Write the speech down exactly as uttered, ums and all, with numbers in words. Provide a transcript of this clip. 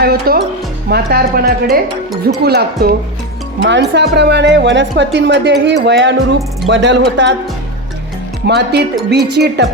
होतो? म्हातारपणाकडे झुकू लागतो. माणसाप्रमाणे वनस्पतींमध्येही वयानुरूप बदल होतात. मातीत बीची टप.